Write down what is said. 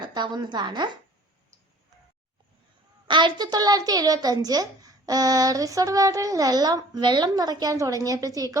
നടത്താവുന്നതാണ്. 1975 റിസർവയറിൽ വെള്ളം നിറയ്ക്കാൻ തുടങ്ങിയപ്പോഴത്തേക്കും.